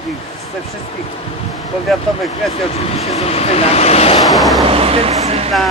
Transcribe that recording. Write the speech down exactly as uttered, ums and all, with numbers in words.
Ze wszystkich powiatowych miast i oczywiście z Olsztyna, w tym na